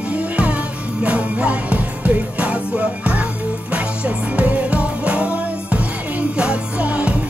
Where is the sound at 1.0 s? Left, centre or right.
Centre.